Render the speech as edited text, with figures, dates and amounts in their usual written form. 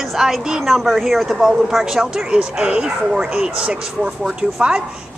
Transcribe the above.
His ID number here at the Baldwin Park Shelter is A4864425.